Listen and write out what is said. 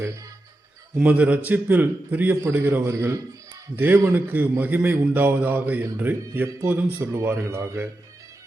உமது இரட்சிப்பில் பிரியப்படுகிறவர்கள் தேவனுக்கு மகிமை உண்டாவதாக என்று எப்போதும் சொல்லுவார்களாக.